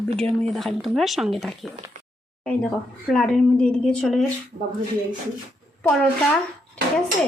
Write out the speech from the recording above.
ভিডিওর মধ্যে দেখাইমু, তোমরা সঙ্গে থাকিও। এই দেখো, প্লেটের মধ্যে এদিকে চলে বাবুরে দিয়ে আইছি পরোটা, ঠিক আছে?